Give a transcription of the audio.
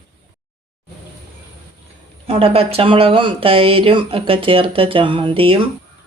നമ്മുടെ പച്ചമുളകും തൈരും ഒക്കെ ചേർത്ത ചമ്മന്തിയും.